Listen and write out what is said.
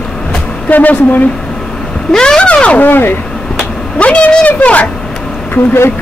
Can I borrow some money? No! Why? What do you need it for? Cake.